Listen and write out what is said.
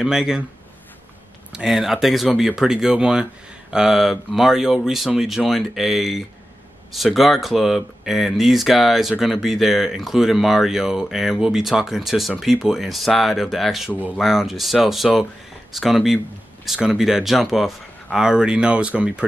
Making, and I think it's going to be a pretty good one. Mario recently joined a cigar club, and these guys are going to be there, including Mario, and we'll be talking to some people inside of the actual lounge itself. So it's gonna be that jump off. I already know it's gonna be pretty.